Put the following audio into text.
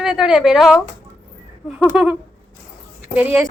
ভেতরে বেরোও, বেরিয়ে।